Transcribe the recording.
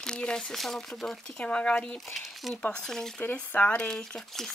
Capire se sono prodotti che magari mi possono interessare e che acquisterò.